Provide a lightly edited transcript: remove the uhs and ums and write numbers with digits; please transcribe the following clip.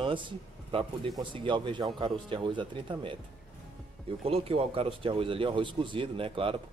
Para poder conseguir alvejar um caroço de arroz a 30 metros. Eu coloquei o caroço de arroz ali, arroz cozido, né? Claro,